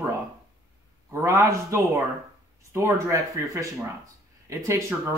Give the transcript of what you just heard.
Garage door storage rack for your fishing rods. It takes your